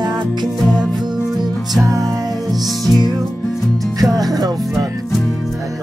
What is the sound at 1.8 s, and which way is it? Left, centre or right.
Music, right.